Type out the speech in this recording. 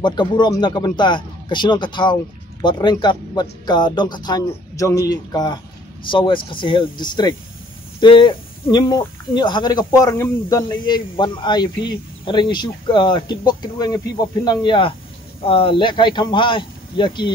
Bat kaburom na kabenta ka sinong ka thau bat rengkat bat ka dong ka than jongi ka South West Khasi Hills District. Te ngim hagari ka por ngim don ye ban ai phi ring isu kitbok kitweng phi ba phinang ya le kai kham ha ya ki.